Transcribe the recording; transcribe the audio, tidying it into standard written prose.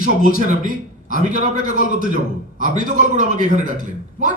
সব বলছেন আপনি? আমি কেন আপনাকে কল করতে যাব? আপনি তো কল করে আমাকে এখানে ডাকলেন।